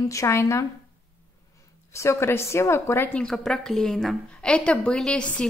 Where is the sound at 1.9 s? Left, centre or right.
Left.